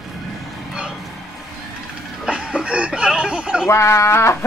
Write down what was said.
No. Wow.